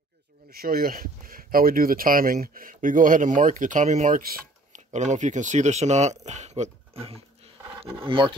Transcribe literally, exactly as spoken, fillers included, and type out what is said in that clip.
So we're gonna show you how we do the timing. We go ahead and mark the timing marks. I don't know if you can see this or not, but we mark